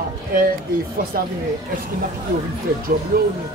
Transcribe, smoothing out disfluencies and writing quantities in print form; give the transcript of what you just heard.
E fòs la vini, èske n ap kite yo vin fè djòb yo oubyen?